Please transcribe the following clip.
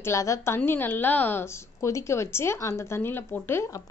அதாவது தண்ணி நல்லா கொதிக்க வச்சு அந்த தண்ணியில் போட்டு.